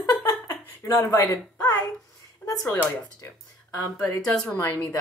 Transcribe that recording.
You're not invited. Bye. And that's really all you have to do. But it does remind me that